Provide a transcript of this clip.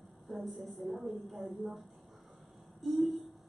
Francés en América del Norte. Y